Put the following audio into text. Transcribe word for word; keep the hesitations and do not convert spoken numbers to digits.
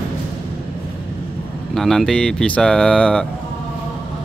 Nah, nanti bisa.